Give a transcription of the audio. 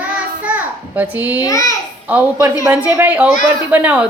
પછી અ ઉપરથી બનશે ભાઈ? અ ઉપરથી બનાવો.